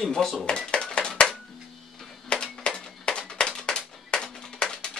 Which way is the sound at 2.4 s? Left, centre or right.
Left.